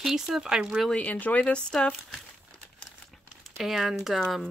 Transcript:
Adhesive. I really enjoy this stuff. And